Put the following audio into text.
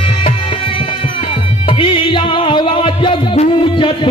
ई आवाज गूंजत।